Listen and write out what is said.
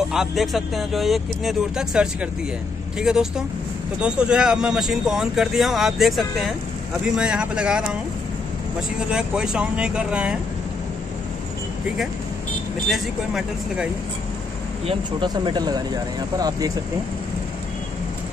आप देख सकते हैं जो ये कितने दूर तक सर्च करती है। ठीक है दोस्तों, तो दोस्तों जो है अब मैं मशीन को ऑन कर दिया हूँ। आप देख सकते हैं अभी मैं यहाँ पे लगा रहा हूँ, मशीन को जो है कोई साउंड नहीं कर रहा है। ठीक है मिथिलेश जी, कोई मेटल्स लगाइए। ये हम छोटा सा मेटल लगाने जा रहे हैं यहाँ पर, आप देख सकते हैं।